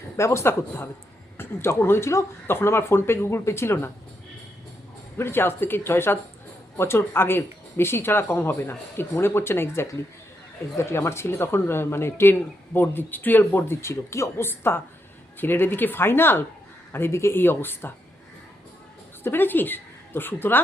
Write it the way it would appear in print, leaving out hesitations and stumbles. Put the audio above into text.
ব্যবস্থা করতে হবে। যখন হয়েছিল তখন আমার PhonePe Google pay ছিল না, বুঝেছি? আজ থেকে 6-7 বছর আগের, বেশি ছাড়া কম হবে না, ঠিক মনে পড়ছে না এক্স্যাক্টলি। আমার ছেলে তখন মানে 10 বোর্ড দিচ্ছে, 12 বোর্ড দিচ্ছিল। কী অবস্থা, ছেলের এদিকে ফাইনাল আর এদিকে এই অবস্থা, বুঝতে পেরেছিস তো? সুতরাং।